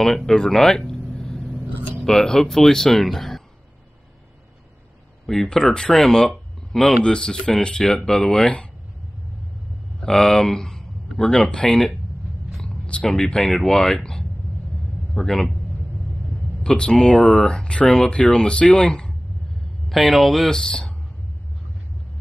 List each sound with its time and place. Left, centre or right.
0.3 s a sound: centre
2.0 s speech: centre
5.2 s speech: centre
9.9 s speech: centre
16.6 s speech: centre
19.9 s speech: centre